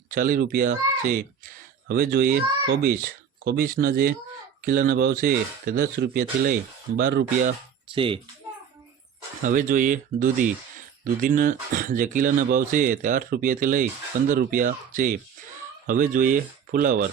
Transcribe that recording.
40 રૂપિયા છે. હવે જોઈએ કોબીજ. કોબીજના જે કિલોના ભાવ છે તે 10 રૂપિયાથી લઈ 12 રૂપિયા છે. હવે જોઈએ દૂધી. દૂધીના જે કિલોના ભાવ છે તે 8 રૂપિયાથી લઈ 15 રૂપિયા છે. હવે જોઈએ ફુલાવર.